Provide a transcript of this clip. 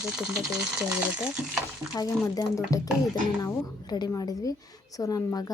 ತುಂಬ ಟೇಸ್ಟಿಯಾಗಿರುತ್ತೆ. ಹಾಗೆ ಮಧ್ಯಾಹ್ನದ ಊಟಕ್ಕೆ ಇದನ್ನು ನಾವು ರೆಡಿ ಮಾಡಿದ್ವಿ. ಸೊ ನನ್ನ ಮಗ.